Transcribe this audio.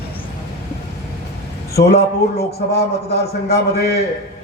सोलापूर लोकसभा मतदारसंघामध्ये.